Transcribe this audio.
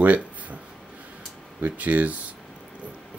Width, which is